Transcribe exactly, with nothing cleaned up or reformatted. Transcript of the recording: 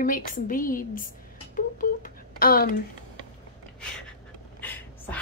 Make some beads. Boop, boop. Um, sorry.